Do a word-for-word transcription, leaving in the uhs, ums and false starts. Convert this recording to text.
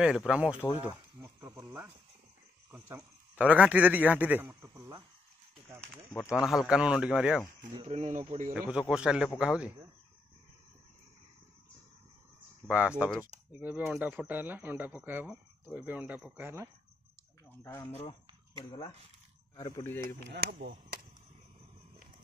ପୁରା ମସ୍ତ ହଉଛି ତ। ମଟର ପଡ଼ିଲା କଞ୍ଚା। ତାପରେ ଘାଣ୍ଟି ଦେ, ଟିକେ ଘାଣ୍ଟି ଦେ। ମଟର ପଡ଼ିଲା ତାପରେ। ବର୍ତ୍ତମାନ ହାଲକା ଲୁଣ ଟିକେ ମାରିବା ଆଉ। ତାପରେ ଲୁଣ ପଡ଼ିଗଲା। ଦେଖୁଛ କୋଉ ଷ୍ଟାଇଲରେ ପକା ହଉଛି, ବାସ୍। ତାପରେ ଏବେ ଅଣ୍ଡା ଫଟା ହେଲା, ଅଣ୍ଡା ପକା ହେବ। ତ ଏବେ ଅଣ୍ଡା ପକା ହେଲା। ଅଣ୍ଡା ଆମର ପଡ଼ିଗଲା। ଆରେ ପଡ଼ି ଯାଇ। ହବ।